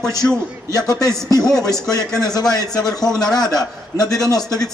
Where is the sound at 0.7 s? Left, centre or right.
Left.